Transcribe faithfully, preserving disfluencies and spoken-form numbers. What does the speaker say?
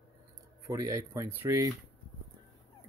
forty-eight point three.